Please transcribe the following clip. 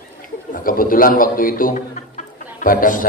Nah, kebetulan waktu itu badan saya